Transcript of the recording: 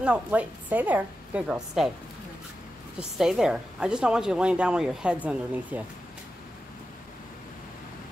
No, wait, stay there. Good girl, stay. Just stay there. I just don't want you laying down where your head's underneath you.